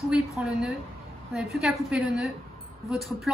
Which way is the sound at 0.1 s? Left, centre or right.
Centre.